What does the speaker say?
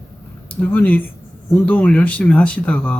이분이 운동을 열심히 하시다가